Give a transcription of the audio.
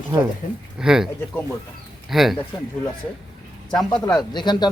দেখেন, এই যে কম্বলটা, দেখছেন ঝুল আছে, চাম্পাতলা যেখানটা।